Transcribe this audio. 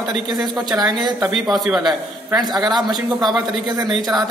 तरीके से इसको चलाएंगे तभी पॉसिबल है। फ्रेंड्स, अगर आप मशीन को प्रॉपर तरीके से नहीं चलाते।